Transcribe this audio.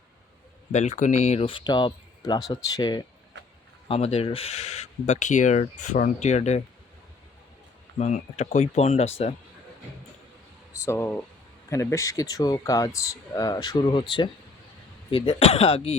Balcony, rooftop, plus হচ্ছে আমাদের backyard, ফ্রন্টইয়ার্ডে এবং একটা কই পন্ড আছে। সো এখানে বেশ কিছু কাজ শুরু হচ্ছে ঈদের আগেই।